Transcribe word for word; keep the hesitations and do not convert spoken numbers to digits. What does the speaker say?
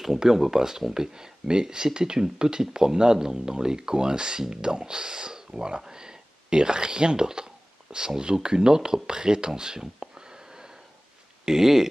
Tromper, on ne peut pas se tromper. Mais c'était une petite promenade dans, dans les coïncidences. Voilà. Et rien d'autre, sans aucune autre prétention. Et